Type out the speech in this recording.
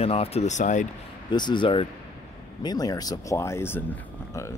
And off to the side, this is mainly our supplies and